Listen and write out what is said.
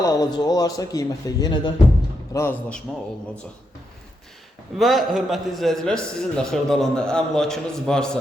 Alıcı olarsa qiymətdə yenə də razılaşma olunacaq. Və hörmətli izləyicilər, sizin də Xırdalanda əmlakınız varsa,